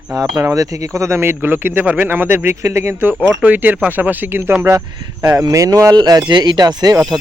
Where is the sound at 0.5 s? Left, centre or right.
Right.